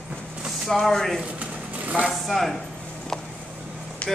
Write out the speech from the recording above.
Sorry, my son.